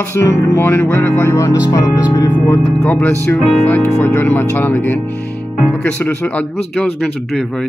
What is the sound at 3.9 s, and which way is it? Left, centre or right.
Speech, left.